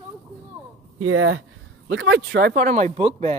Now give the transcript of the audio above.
So cool. Yeah. Look at my tripod and my book bag.